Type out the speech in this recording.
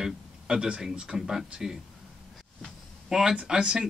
Other things come back to you. Well, I think